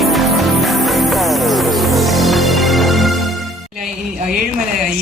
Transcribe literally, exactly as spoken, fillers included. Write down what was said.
Ezhumalai.